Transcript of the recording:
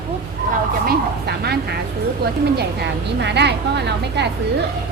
ปุ๊บเราจะไม่สามารถหาซื้อตัวที่มันใหญ่ขนาดนี้มาได้ เพราะว่าเราไม่กล้าซื้อ